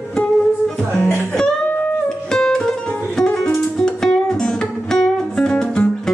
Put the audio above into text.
C'est comme ça, hein.